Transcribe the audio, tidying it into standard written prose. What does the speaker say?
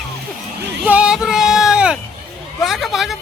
बाप रे, भाग भाग।